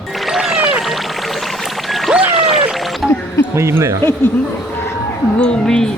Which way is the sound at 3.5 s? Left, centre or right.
Right.